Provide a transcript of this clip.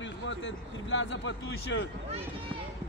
Mă, te driblează pe tușă.